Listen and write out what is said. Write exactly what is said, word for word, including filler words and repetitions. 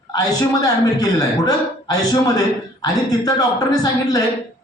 ICU मध्ये admit केलेलं आहे. कुठं? आयसीयू मध्ये. आणि तिथं डॉक्टरने सांगितलंय.